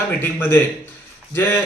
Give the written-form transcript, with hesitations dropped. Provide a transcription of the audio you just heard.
मिटिंगमध्ये जे.